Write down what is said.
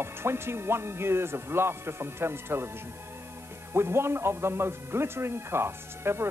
Of 21 years of laughter from Thames Television, with one of the most glittering casts ever.